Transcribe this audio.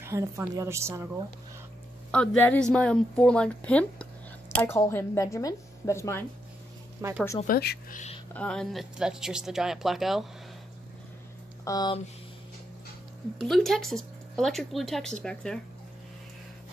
Trying to find the other Senegal. Oh, that is my four-lined pimp. I call him Benjamin. That is mine. My personal fish. And that's just the giant pleco. Blue Texas. Electric Blue Texas back there.